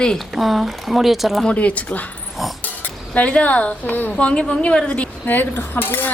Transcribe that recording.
மூடி வச்சிடலாம். மூடி வச்சுக்கலாம். லலிதா, பொங்கி பொங்கி வருதுடி. வேகட்டும் அப்படியே.